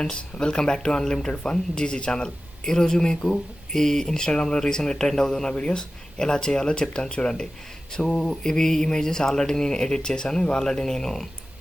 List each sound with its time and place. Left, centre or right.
0.0 s speech: centre